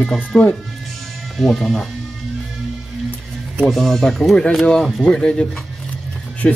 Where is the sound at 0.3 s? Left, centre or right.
Centre.